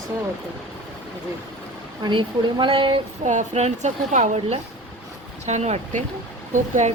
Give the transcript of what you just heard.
असं होतं म्हणजे. आणि पुढे मला हे फ्रंटचं खूप आवडलं, छान वाटते खूप. बॅग.